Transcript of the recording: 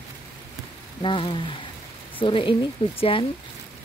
Nah, sore ini hujan.